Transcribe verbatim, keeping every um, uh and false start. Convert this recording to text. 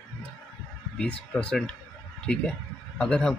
बीस परसेंट, ठीक है। अगर हम।